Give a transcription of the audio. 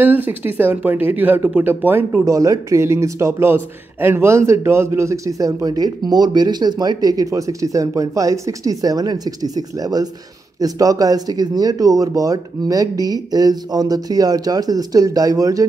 Till 67.8 you have to put a $0.2 trailing stop loss, and once it draws below 67.8, more bearishness might take it for 67.5, 67 and 66 levels. The stochastic is near to overbought. MACD is on the 3-hour charts is still divergent.